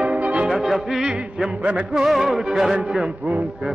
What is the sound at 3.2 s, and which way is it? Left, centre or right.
Music, right.